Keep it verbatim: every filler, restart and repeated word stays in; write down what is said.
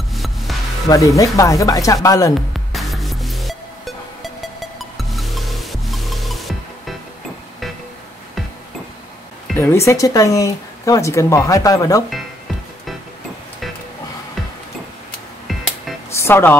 Và để next bài các bạn chạm ba lần. Để reset chiếc tai nghe, các bạn chỉ cần bỏ hai tay vào dock. Sau đó.